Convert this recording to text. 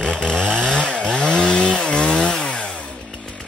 (no speech)